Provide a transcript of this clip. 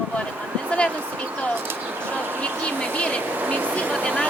Говоримо, незалежно від того, що в якій ми вірі, ми всі одинакові.